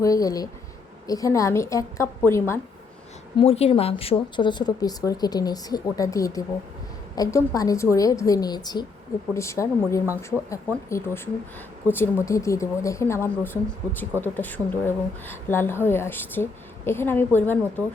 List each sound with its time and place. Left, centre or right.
0.0 s a woman's voice: centre
3.3 s a woman's voice: left; by 17.8 s centre